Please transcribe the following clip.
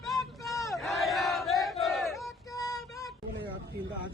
ವ್ಯಾಪ್ತಿಯಿಂದ.